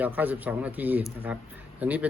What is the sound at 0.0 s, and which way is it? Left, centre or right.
Speech, centre.